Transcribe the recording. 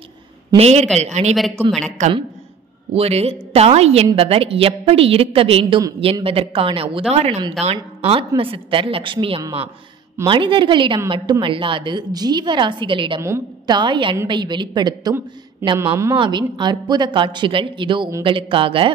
நேயர்கள் அனைவருக்கும் வணக்கம். ஒரு தாய் என்பவர் எப்படி இருக்க வேண்டும் என்பதற்கான உதாரணம்தான் ஆத்மசித்தர் லக்ஷ்மி அம்மா. மனிதர்களிடம் மட்டுமல்லாது ஜீவராசிகளிடமும் தாய் அன்பை வெளிப்படுத்தும் நம் அம்மாவின் அற்புத காட்சிகள் இதோ உங்களுக்காக.